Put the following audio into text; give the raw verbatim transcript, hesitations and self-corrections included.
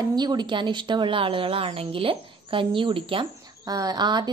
കഞ്ഞി കുടിക്കാൻ ഇഷ്ടമുള്ള ആളുകളാണെങ്കിൽ കഞ്ഞി കുടിക്കാം. ആദ്യ.